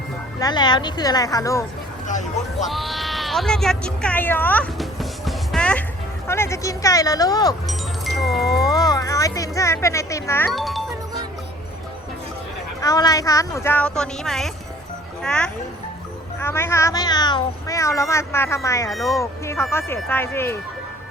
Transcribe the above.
และแล้วนี่คืออะไรคะลูก ไก่พ่นควัน ออมเล็ตอยากกินไก่เหรอ ฮะออมเล็ตจะกินไก่เหรอลูก โอ้เอาไอติมใช่ไหมเป็นไอติมนะ เอาอะไรคะ หนูจะเอาตัวนี้ไหม ฮะ เอาไหมคะ ไม่เอา ไม่เอาแล้วมาทำไมอ่ะลูก พี่เขาก็เสียใจสิ